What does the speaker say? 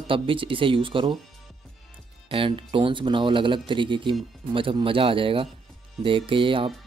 तब भी इसे यूज़ करो एंड टोन्स बनाओ अलग अलग तरीके की, मतलब मज़ा आ जाएगा देख के। ये आप।